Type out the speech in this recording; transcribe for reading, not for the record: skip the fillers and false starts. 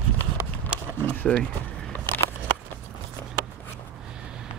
Let me see.